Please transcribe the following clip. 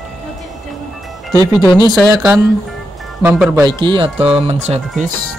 Di video ini saya akan memperbaiki atau menservis